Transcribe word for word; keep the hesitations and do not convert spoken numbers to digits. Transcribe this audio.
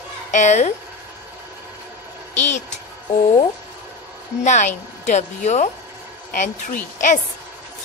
L, eight O, nine W and three S.